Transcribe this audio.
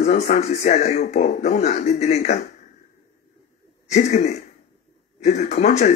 Un centre ici à l'aéroport, donc on a des délinquants. J'ai dit que mais, comment tu as